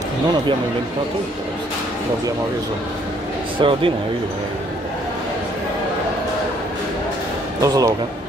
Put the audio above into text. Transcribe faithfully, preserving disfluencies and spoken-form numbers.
Non abbiamo inventato il toast, lo abbiamo reso straordinario, è lo slogan.